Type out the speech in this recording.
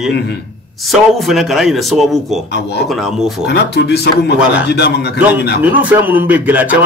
Sababu fana, kana ɲinɛ sababu kɔ. O kɔni, an b'o fɔ. Kana to di sabu ma, kana ji d'a ma, nka kana ɲinɛ a kɔ. Ninnu fɛn minnu bɛ gɛlɛya caman.